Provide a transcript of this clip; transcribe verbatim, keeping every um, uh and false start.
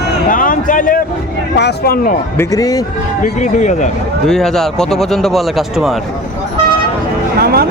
দাম চাইলে পাঁচপান্ন। বিক্রি? বিক্রি দুই হাজার। দুই হাজার। কত পর্যন্ত বলে কাস্টমার? আমার।